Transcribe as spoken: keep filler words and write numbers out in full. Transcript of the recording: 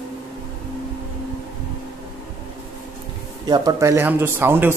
यहाँ पर पहले हम जो साउंड है।